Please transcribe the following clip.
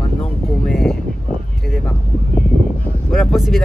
Ma non come credevamo. Ora poi si vede.